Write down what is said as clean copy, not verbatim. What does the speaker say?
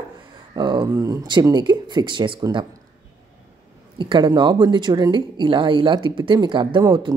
చిమ్నీకి fix చేసుకుందాం. ఇక్కడ knob ఉంది చూడండి, ఇలా ఇలా తిప్పితే మీకు అర్థమవుతుంది.